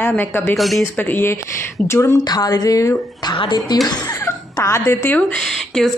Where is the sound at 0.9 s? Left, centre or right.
Left.